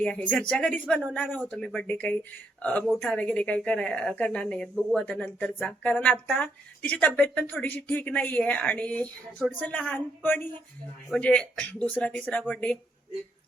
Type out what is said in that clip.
आहे. घरच्या घरीच बनवणार आहोत आम्ही बर्थडे, काही मोठा वगैरे काही करणार नाही. बघू आता नंतरचा, कारण आता तिची तब्येत पण थोडीशी ठीक नाहीये आणि थोडस लहानपणी म्हणजे दुसरा तिसरा बर्थडे.